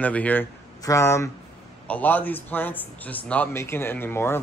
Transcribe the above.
Over here from a lot of these plants just not making it anymore.